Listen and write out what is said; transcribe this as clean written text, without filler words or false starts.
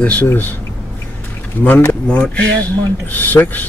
This is Monday, March Yes, Monday. 6th.